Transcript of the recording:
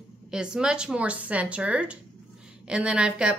Is much more centered. And then I've got